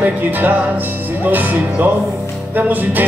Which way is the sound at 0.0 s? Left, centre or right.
Right.